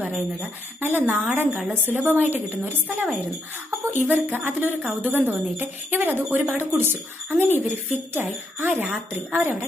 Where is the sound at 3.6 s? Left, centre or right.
Right.